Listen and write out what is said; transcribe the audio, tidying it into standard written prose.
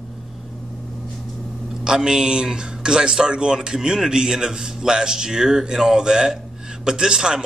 I mean, because I started going to community end of last year and all that. But this time